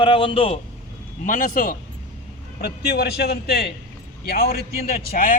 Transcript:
ಅವರ ಒಂದು ಮನಸ್ಸು ಪ್ರತಿ ವರ್ಷದಂತೆ ಯಾವ ರೀತಿಯಿಂದ ಛಾಯಾ.